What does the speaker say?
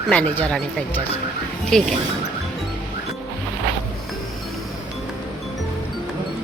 Manager आणि त्यांच्याशी. ठीक आहे.